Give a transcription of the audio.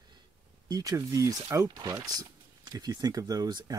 Each of these outputs, if you think of those